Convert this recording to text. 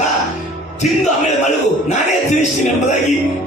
ತಿಂದು ಆಮೇಲೆ ಮಲಗು, ನಾನೇ ತಿನ್ನಿಸ್ತೀನಿ ಎಂಬುದಾಗಿ.